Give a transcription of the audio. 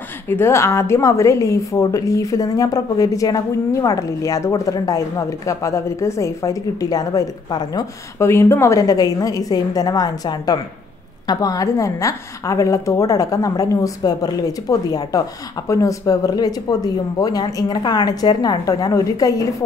ഇത് ആദ്യം അവർ ലീഫിൽ നിന്ന് ഞാൻ പ്രൊപ്പഗേറ്റ് ചെയ്യണ കുഞ്ഞു വടലില്ലേ, അത് കൊടുത്തിട്ടുണ്ടായിരുന്നു അവർക്ക്. അപ്പോൾ അത് അവർക്ക് സേഫായിട്ട് കിട്ടില്ല എന്ന് പറഞ്ഞു. അപ്പോൾ വീണ്ടും അവരെന്റെ കയ്യിൽ നിന്ന് ഈ സെയിം തന്നെ വാങ്ങിച്ചാണ് കേട്ടോ. അപ്പോൾ ആദ്യം തന്നെ ആ വെള്ളത്തോടടക്കം നമ്മുടെ ന്യൂസ് പേപ്പറിൽ വെച്ച് പൊതിയാം കേട്ടോ. അപ്പോൾ ന്യൂസ് പേപ്പറിൽ വെച്ച് പൊതിയുമ്പോൾ ഞാൻ ഇങ്ങനെ കാണിച്ചു തരണാണ് കേട്ടോ. ഞാൻ ഒരു കയ്യിൽ